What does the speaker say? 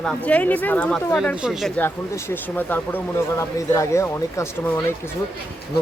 যেই নেবেন দ্রুত অর্ডার করবেন। এখন যে শেষ সময়, তারপরেও মনে করেন আপনি ঈদের আগে অনেক কাস্টমার অনেক কিছু।